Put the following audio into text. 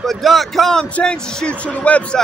But .com changes you to the website.